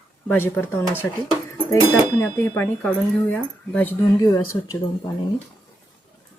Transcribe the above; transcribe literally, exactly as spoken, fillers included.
भाजी परतवण्यासाठी. तर एकदा आपण आता हे पाणी काढून घेऊया, भाजी धुवून घेऊया स्वच्छ दोन पाण्याने.